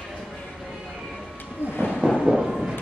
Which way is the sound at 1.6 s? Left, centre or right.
Left.